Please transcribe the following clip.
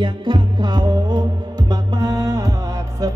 ยงข้างเขา มากมากๆเส